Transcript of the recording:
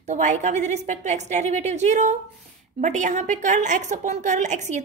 तो y का with respect to x derivative 0, but यहाँ पे curl x upon curl x, ये।